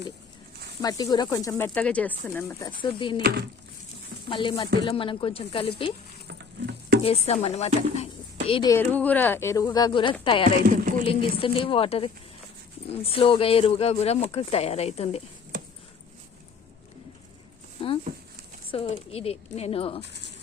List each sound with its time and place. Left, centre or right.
0.8 s speech: centre
4.3 s speech: centre
6.2 s patter: right
7.0 s speech: left
18.7 s speech: left